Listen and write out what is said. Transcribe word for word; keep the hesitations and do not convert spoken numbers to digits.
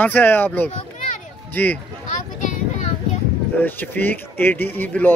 कहाँ से आए आप लोग? जी। आपके चैनल का नाम क्या? Shafiq A D E vlog.